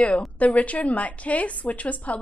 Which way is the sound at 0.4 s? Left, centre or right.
Left.